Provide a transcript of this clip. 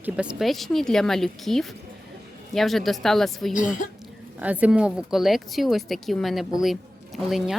Безпечні для малюків. Я вже достала свою зимову колекцію. Ось такі в мене були оленя.